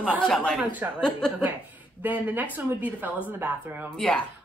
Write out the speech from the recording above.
Mugshot lighting. Mugshot lighting. Okay. Then the next one would be the fellas in the bathroom. Yeah.